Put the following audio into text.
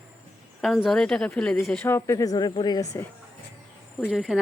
কারণ ঝড়ে এটাকে ফেলে দিয়েছে, সব পেঁপে ঝরে পড়ে গেছে। ওই যে ওইখানে।